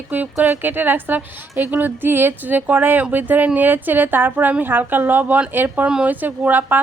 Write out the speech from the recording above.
cube করে কেটে রাখছিলাম, এগুলো দিয়ে কড়াইয়ের ভিতরে নেড়ে চেড়ে তারপর আমি হালকা লবণ, এরপর মরিচের গুঁড়া,